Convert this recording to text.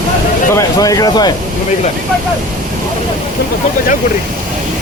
ಸ್ವಾಮಿ, ಸ್ವಾಮಿ, ಈ ಕಡೆ ಸ್ವಾಮಿ, ಸ್ವಾಮಿ, ಈ ಕಡೆ. ಸ್ವಲ್ಪ ಸ್ವಲ್ಪ ಜಾಗ ಕೊಡ್ರಿ.